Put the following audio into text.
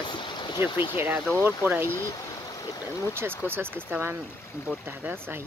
Refrigerador por ahí, muchas cosas que estaban botadas ahí.